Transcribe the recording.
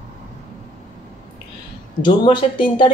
June মাসের 3 তারিখ।